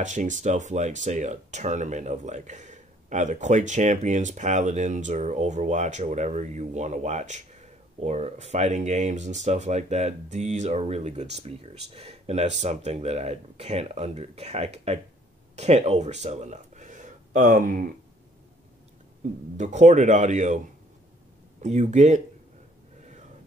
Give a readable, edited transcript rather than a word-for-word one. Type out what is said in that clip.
Watching stuff like, say, a tournament of like either Quake Champions, Paladins, or Overwatch, or whatever you want to watch, or fighting games and stuff like that, these are really good speakers. And that's something that I can't oversell enough. The corded audio, you get